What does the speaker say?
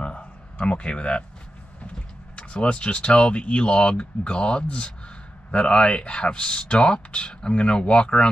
I'm okay with that. So let's just tell the ELOG gods that I have stopped. I'm gonna walk around